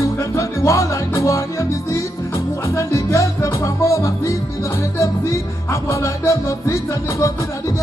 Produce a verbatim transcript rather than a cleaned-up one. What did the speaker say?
You them turn the wall like the war name disease. Who attend the girls them from overseas, we got them seat. I go like them not seats and they go to the.